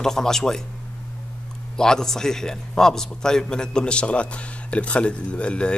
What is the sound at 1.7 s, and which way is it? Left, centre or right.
A man's voice, centre.